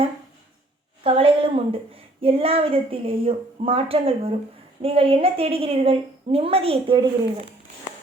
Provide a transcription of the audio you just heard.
கவலைகளும் உண்டு. எல்லா விதத்திலேயும் மாற்றங்கள் வரும். நீங்கள் என்ன தேடுகிறீர்கள்? நிம்மதியை தேடுகிறீர்கள்.